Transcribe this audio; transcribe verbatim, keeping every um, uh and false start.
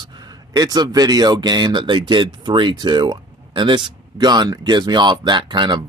It's a video game that they did three to, and this gun gives me off that kind of